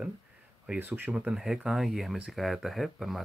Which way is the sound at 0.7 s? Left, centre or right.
Right.